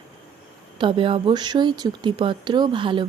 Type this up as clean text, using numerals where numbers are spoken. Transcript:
তবে অবশ্যই চুক্তিপত্র ভালো।